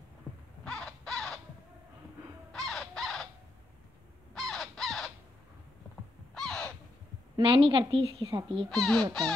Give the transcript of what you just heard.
मैं नहीं करती इसके साथ, ये खुद ही होता है।